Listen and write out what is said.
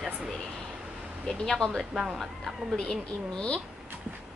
Sendiri. Jadinya komplit banget. Aku beliin ini.